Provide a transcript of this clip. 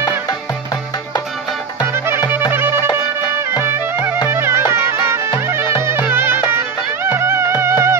(no speech)